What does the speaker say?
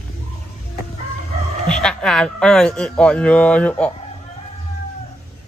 Ay, oh, yo, oh.